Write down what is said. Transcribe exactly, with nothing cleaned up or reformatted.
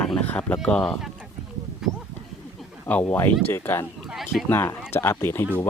นะครับ แล้วก็ เอาไว้เจอกันคลิปหน้าจะอัปเดตให้ดูว่า